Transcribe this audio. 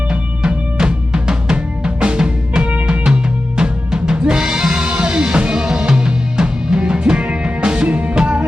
ได้โปรดอย่าทิ้งฉันไป